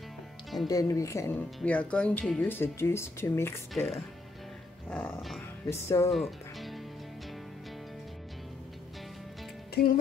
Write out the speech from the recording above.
And then we are going to use the juice to mix the soap. ทิ้ง